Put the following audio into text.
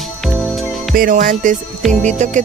Pero antes te invito a que